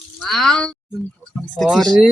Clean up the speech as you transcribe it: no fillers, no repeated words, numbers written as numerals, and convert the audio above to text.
মাল। আরে।